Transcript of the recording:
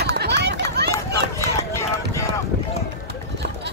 Why is it ice cream?